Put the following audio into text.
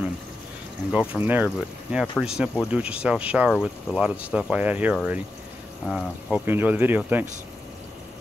And go from there. But yeah, pretty simple do-it-yourself shower with a lot of the stuff I had here already. Hope you enjoy the video. Thanks.